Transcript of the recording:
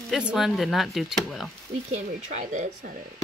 This one did not do too well. We can retry this.